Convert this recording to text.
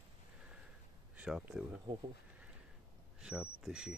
7, 7 și.